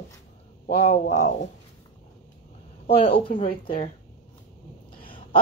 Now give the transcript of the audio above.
Wow, wow. Oh, and it opened right there.